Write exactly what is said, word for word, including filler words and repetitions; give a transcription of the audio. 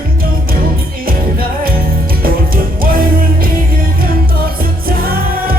ต้องรู้กันอีกแค่ไหนโปรดฟังไว้เรื่องนี้คือคำตอบสุดท้าย